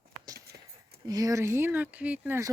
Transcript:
Георгіна квітне.